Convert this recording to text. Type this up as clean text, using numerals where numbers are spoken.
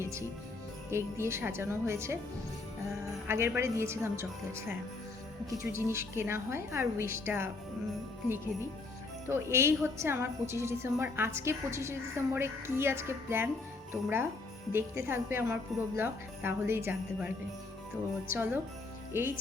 দিয়েছি, কেক দিয়ে সাজানো হয়েছে। আগের বারে দিয়েছিলাম চকলেটস, হ্যাঁ। কিছু জিনিস কেনা হয় আর উইশটা লিখে দিই। তো এই হচ্ছে আমার 25শে ডিসেম্বর। আজকে 25শে ডিসেম্বরে কী আজকে প্ল্যান, তোমরা দেখতে থাকবে আমার পুরো ব্লগ, তাহলেই জানতে পারবে। তো চলো এই।